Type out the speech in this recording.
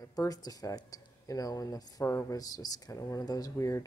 birth defect, you know, and the fur was just kind of one of those weird.